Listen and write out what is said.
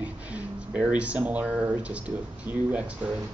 It's very similar, just do a few extra